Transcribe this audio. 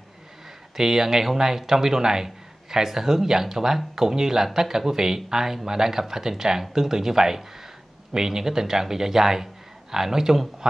Thì ngày hôm nay trong video này, Khải sẽ hướng dẫn cho bác cũng như là tất cả quý vị ai mà đang gặp phải tình trạng tương tự như vậy, bị những cái tình trạng bị dạ dày nói chung.